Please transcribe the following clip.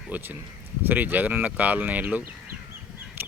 వచ్చింది. సరే, ఈ జగనన్న కాలనీలు.